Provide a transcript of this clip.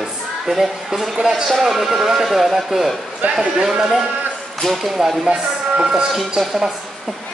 でね、別にこれは力を抜いてるわけではなく、やっぱりいろんなね、条件があります。僕たち緊張してます。